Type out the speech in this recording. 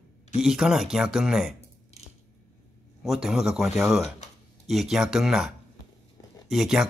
伊敢若会惊光呢？我电话共关掉好啊，伊会惊光啦，伊会惊。